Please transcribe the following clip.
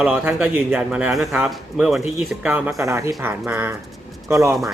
ท่านก็ยืนยันมาแล้วนะครับ เมื่อวันที่ 29 มกราที่ผ่านมา ก็รอหมาย